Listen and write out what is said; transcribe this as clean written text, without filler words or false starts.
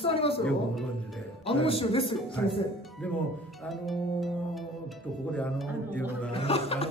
さんありますよ。よくご存知で。あの州ですよ、先生。でもここでっていうのが。